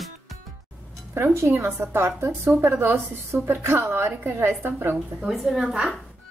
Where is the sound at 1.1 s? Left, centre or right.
Right.